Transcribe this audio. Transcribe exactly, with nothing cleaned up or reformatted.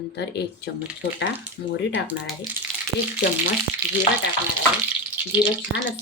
नंतर एक चम्मच छोटा मोहरी टाकणार आहे. एक चम्मच जिरं टाकणार आहे. जिरं छान.